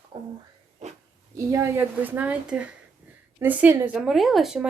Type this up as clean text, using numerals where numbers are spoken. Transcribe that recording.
О. І я, якби, знаєте, не сильно заморилась. У